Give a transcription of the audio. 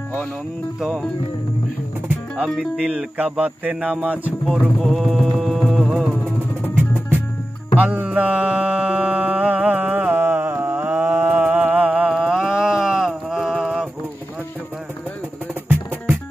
অনন্ত। আমি দিল কাবাতে নামাজ পড়ব। আল্লাহু আকবার।